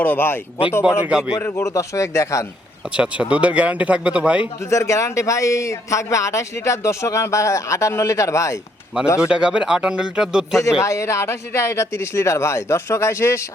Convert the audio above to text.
বড় ভাই, কত বড় big বডির গাভী। বিগ বডির গরু দর্শক দেখান। আচ্ছা আচ্ছা, দুধের গ্যারান্টি থাকবে তো ভাই? দুধের গ্যারান্টি ভাই থাকবে 28 লিটার, দর্শক 58 লিটার ভাই। মানে দুইটা গাভীর 58 লিটার দুধ থাকবে। জি ভাই, এটা 28 লিটার, এটা 30 লিটার ভাই। দর্শক আইসিস।